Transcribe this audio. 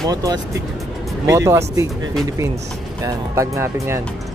Moto Astig. Moto Astig, Philippines. Yan, tag natin yan.